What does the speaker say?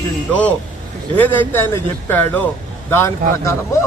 ఏదైతే ఆయన చెప్పాడో దాని ప్రకారము.